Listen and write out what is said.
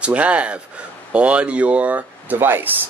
to have on your device.